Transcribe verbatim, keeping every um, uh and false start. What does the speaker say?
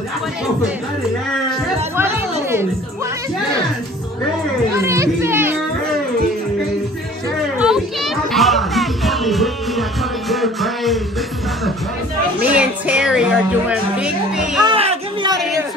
What is this? What is this? What is this? What is this? Okay. Me and Terry are doing big things. Ah, get me out of here.